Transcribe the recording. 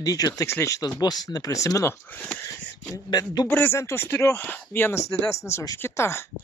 Dydžio tiksliai šitas bus, neprisimenu. Bet du brezentus turiu, vienas didesnis už kitą.